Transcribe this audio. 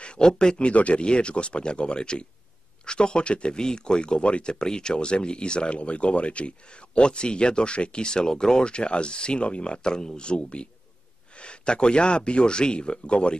Opet mi dođe riječ Gospodnja govoreći: Što hoćete vi koji govorite priče o zemlji Izraelovoj govoreći, oci jedoše kiselo grožđe, a sinovima trn u zubi? Tako ja bio živ, govori.